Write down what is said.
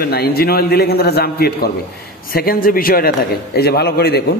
না, engine oil দিলে কিন্তু এটা জাম ক্রিয়েট করবে। সেকেন্ড যে বিষয়টা থাকে, এই যে ভালো করে দেখুন।